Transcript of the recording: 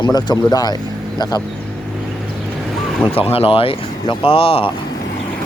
มาเลือกชมดูได้นะครับ12,500แล้วก็